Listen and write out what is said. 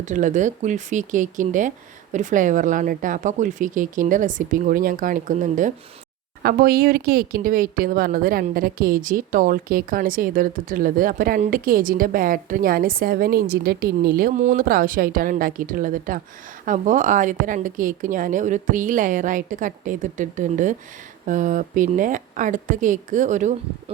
ഉള്ളത് കുൽഫി കേക്കിന്റെ ഒരു ഫ്ലേവറിലാണ് കേട്ടോ. അപ്പോൾ കുൽഫി കേക്കിന്റെ റെസിപ്പിയും കൂടി ഞാൻ കാണിക്കുന്നുണ്ട്. അപ്പോൾ ഈ ഒരു കേക്കിന്റെ വെയിറ്റ് എന്ന് പറഞ്ഞത് 2.5 kg toll കേക്കാണ് ചെയ്തെടുത്തിട്ടുള്ളത്. അപ്പോൾ 2 kgന്റെ ബാറ്റർ ഞാൻ 7 ഇഞ്ചിന്റെ ടിന്നിൽ 3 പ്രാവശ്യമായിട്ടാണ് ഉണ്ടാക്കിയിട്ടുള്ളത് കേട്ടോ. അപ്പോൾ ആദ്യത്തെ 2 കേക്ക് ഞാൻ ഒരു 3 ലെയറായിട്ട് കട്ട് ചെയ്തിട്ടിട്ടുണ്ട്. പിന്നെ അടുത്ത കേക്ക് ഒരു